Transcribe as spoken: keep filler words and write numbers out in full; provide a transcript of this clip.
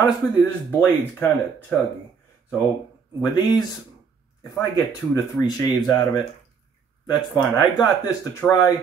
Honest with you, this blade's kind of tuggy. So with these, if I get two to three shaves out of it, that's fine. I got this to try.